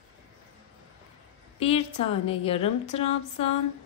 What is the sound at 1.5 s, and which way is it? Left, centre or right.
A woman's voice, centre.